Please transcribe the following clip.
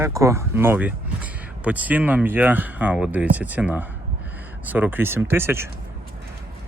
Еко нові. По цінам я. А, от дивіться, ціна 48 тисяч.